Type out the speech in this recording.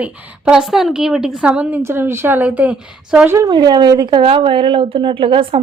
ప్రస్తుతానికి వీటికి సంబంధించిన విషయాలైతే సోషల్ మీడియా వేదికగా వైరల్ అవుతున్నట్లుగా.